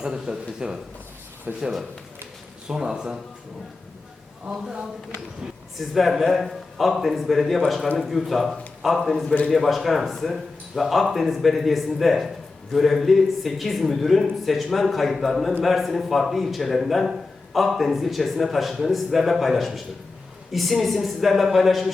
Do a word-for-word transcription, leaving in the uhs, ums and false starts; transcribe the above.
Arkadaşlar sese var. Sese var. Son alsan. Aldı aldı. Sizlerle Akdeniz Belediye Başkanı Gültak, Akdeniz Belediye Başkan Yardımcısı ve Akdeniz Belediyesi'nde görevli sekiz müdürün seçmen kayıtlarını Mersin'in farklı ilçelerinden Akdeniz ilçesine taşıdığını sizlerle paylaşmıştık. İsim isim sizlerle paylaşmıştık.